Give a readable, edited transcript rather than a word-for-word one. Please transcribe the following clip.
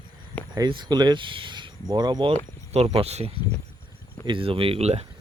High স্কুলের বরাবর উত্তর পাশে এই যে জমিগুলা।